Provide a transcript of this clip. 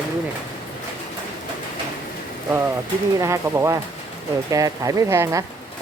ไม่รู้เนี่ย ที่นี่นะฮะเขาบอกว่า แกขายไม่แพงนะ